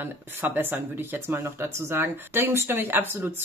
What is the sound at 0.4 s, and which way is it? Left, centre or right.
Speech, right.